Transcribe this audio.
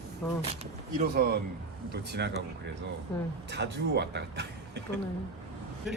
1호선도 지나가고 그래서 응. 자주 왔다 갔다. 그러네.